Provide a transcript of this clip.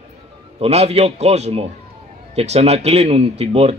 τον άδειο κόσμο και ξανακλείνουν την πόρτα.